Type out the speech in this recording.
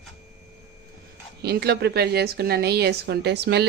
ఇంట్లో ప్రిపేర్ చేసుకున్న నెయ్యి వేసుకుంటే స్మెల్.